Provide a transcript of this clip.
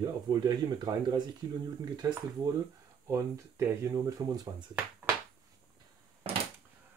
Obwohl der hier mit 33 Kilonewton getestet wurde und der hier nur mit 25.